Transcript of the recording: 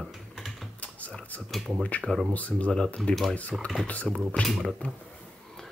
Srcp -r musím zadat device, odkud se budou přijímat data.